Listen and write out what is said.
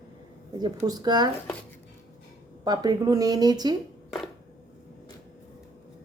এই যে ফুচকা পাপড়িগুলো নিয়ে নিয়েছি।